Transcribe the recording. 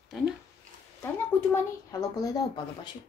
তাই না? তাই না কুটুমানি? হ্যালো বলে দাও ভালোবাসি।